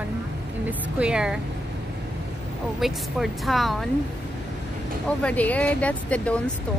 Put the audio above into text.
In the square of Wexford Town. Over there, that's the Dunnes Store.